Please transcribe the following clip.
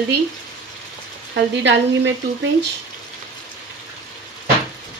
हल्दी डालूंगी मैं 2 पिंच।